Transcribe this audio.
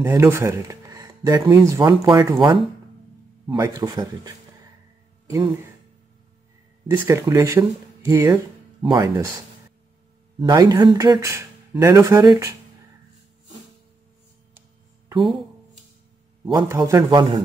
Nanofarad, that means 1.1 microfarad. In this calculation here minus 900 nanofarad to 1100.